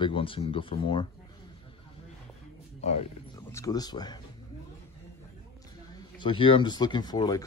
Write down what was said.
Big ones can go for more. All right, let's go this way. So here I'm just looking for like